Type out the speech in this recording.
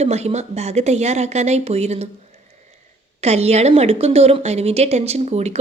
മഹിമ ബാഗ് തയ്യാറാക്കാനായി പോയിരുന്നു. കല്യാണം അടുക്കും തോറും അനുവിന്റെ ടെൻഷൻ.